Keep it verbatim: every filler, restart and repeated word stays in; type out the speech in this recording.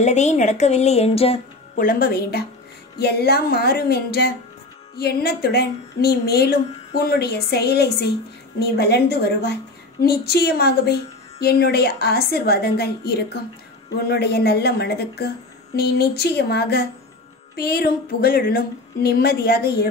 நல்லதே நடக்கவில்லை என்று புலம்ப வேண்டாம். எல்லாம் மாறும் என்ற எண்ணத்துடன் நீ மேலும் உன்னுடைய செயலை செய். நீ வளர்ந்து வருவாய். நிச்சயமாகவே என்னுடைய ஆசிர்வாதங்கள் இருக்கும். உன்னுடைய நல்ல மனதுக்கு நீ நிச்சயமாக பேரும் புகழுடனும் நிம்மதியாக இரு.